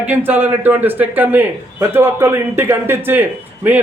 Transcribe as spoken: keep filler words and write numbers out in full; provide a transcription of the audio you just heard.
తగ్గించాలనేటువంటి స్టిక్కర్ని ప్రతి ఒక్కళ్ళు ఇంటికి అంటించి మీ.